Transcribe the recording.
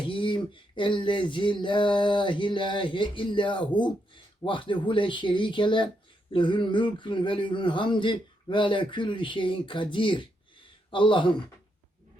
Ellezi la ilahe illa hu vahdehu la şerike le lehül mülkü ve lehül hamdi ve ala külli şeyin kadir. Allah'ım.